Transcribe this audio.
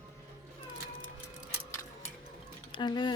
Ale.